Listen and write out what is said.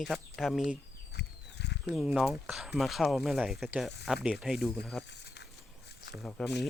ครับ ถ้ามี ผึ้งน้องมาเข้าเมื่อไหร่ก็จะอัปเดตให้ดูนะครับ สำหรับคลิปนี้